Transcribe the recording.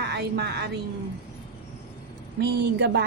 Ay maaring may gabay.